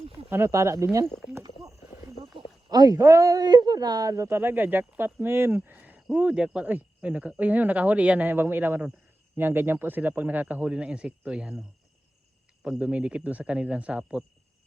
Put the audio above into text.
Ano, tala din yan? Hindi po. Iba po. Ay, ay, panalo talaga. Jackpot, men. Jackpot. Ay, ay, ayun, nakahuli yan. Ay, wag mo ilawan ron. Yan, ganyan po sila pag nakakahuli ng insekto. Yan, oh. Pag dumidikit doon sa kanilang sapot.